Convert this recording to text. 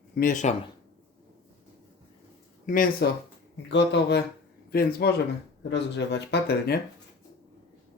Mieszamy. Mięso gotowe, więc możemy rozgrzewać patelnię.